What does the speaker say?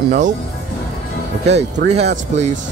Nope. Okay, 3 hats, please.